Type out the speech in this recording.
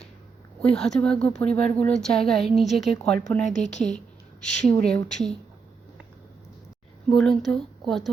ওই হতভাগ্য পরিবারগুলোর জায়গায় নিজেকে কল্পনায় দেখে শিউরে উঠি। বলুন তো, কত।